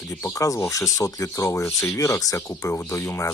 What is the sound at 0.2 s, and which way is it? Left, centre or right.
Speech, left.